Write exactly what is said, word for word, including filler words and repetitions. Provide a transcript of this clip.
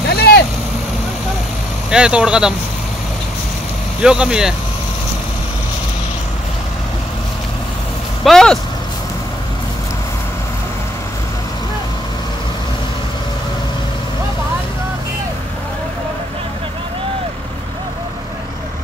ले ए तोड़ कदम, यो कमी है बस।